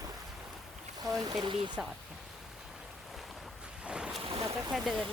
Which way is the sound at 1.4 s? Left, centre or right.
Right.